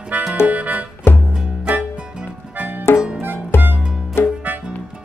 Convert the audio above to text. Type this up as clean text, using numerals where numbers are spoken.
(no speech)